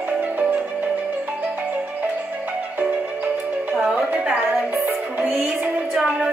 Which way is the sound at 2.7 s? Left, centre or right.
Right.